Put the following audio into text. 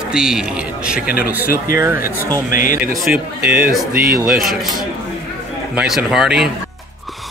The chicken noodle soup here. It's homemade. The soup is delicious. Nice and hearty.